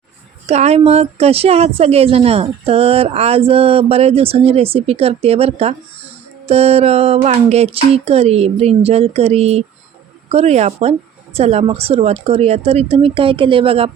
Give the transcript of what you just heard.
काय मग, कसे आहात सगळेजण? तर आज बऱ्याच दिवसांनी रेसिपी करते बरं का. तर वांग्याची करी, ब्रिंजल करी करूया आपण. चला मग सुरुवात करूया. तर इथं मी काय केले बघा.